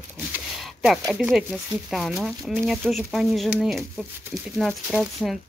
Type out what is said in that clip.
Так, обязательно сметана. У меня тоже пониженные по 15%.